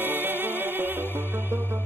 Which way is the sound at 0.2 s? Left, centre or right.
Right.